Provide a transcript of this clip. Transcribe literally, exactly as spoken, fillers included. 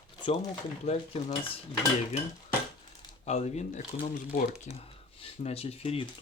В цьому комплекті у нас є він, але він економ зборки. Значить, феріт.